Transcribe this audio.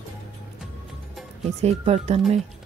इसे एक बर्तन में।